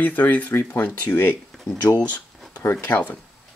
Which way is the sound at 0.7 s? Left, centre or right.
Left.